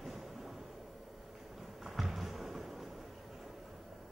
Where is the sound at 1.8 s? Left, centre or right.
Centre.